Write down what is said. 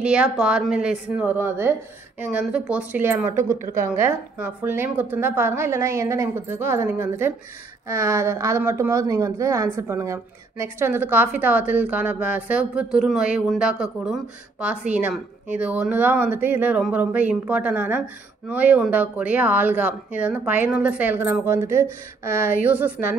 பார்மிலேஸ்ன்னு வரும். அது இங்கே வந்துட்டு போஸ்டிலியா மட்டும் கொடுத்துருக்காங்க. ஃபுல் நேம் கொடுத்துருந்தா பாருங்கள், இல்லைனா எந்த நேம் கொடுத்துருக்கோ அதை நீங்கள் வந்துட்டு அதை மட்டுமாவது நீங்கள் வந்துட்டு ஆன்சர் பண்ணுங்கள். நெக்ஸ்ட் வந்துட்டு காஃபி தாவரத்திற்கான சிவப்பு துருநோயை உண்டாக்கக்கூடும் பாசி இனம். இது ஒன்று தான் வந்துட்டு இதில் ரொம்ப ரொம்ப இம்பார்ட்டண்டான நோயை உண்டாக்கக்கூடிய ஆல்கா. இது வந்து பயனுள்ள செயல்கள் நமக்கு வந்துட்டு யூசஸ்.